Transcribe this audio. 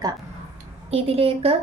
ഇതിലേക്ക്.